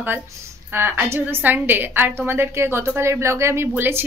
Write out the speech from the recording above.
সকাল। আজ যেহেতু সানডে, আর তোমাদেরকে গতকালের ব্লগে আমি বলেছি।